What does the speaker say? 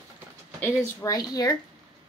It is right here.